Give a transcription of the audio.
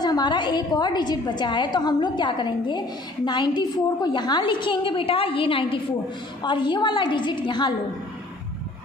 हमारा एक और डिजिट बचा है तो हम लोग क्या करेंगे, 94 को यहाँ लिखेंगे बेटा, ये 94, और ये वाला डिजिट यहाँ लो।